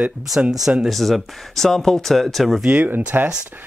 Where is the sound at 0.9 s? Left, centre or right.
Centre.